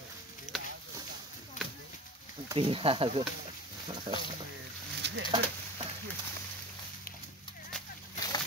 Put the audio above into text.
Tiga.